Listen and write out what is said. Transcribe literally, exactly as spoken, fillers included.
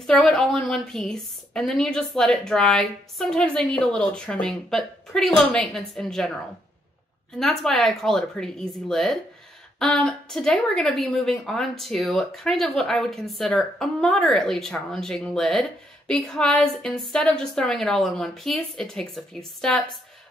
Throw it all in one piece, and then you just let it dry. Sometimes they need a little trimming, but pretty low maintenance in general. And that's why I call it a pretty easy lid. Um, today we're gonna be moving on to kind of what I would consider a moderately challenging lid, because instead of just throwing it all in one piece, it takes a few steps.